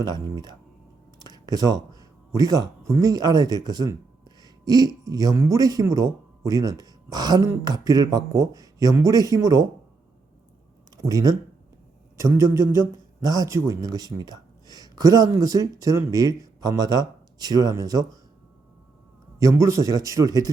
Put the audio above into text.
아닙니다. 그래서 우리가 분명히 알아야 될 것은 이 염불의 힘으로 우리는 많은 가피를 받고 염불의 힘으로 우리는 점점 점점 나아지고 있는 것입니다. 그러한 것을 저는 매일 밤마다 치료를 하면서 염불로서 제가 치료를 해드리고.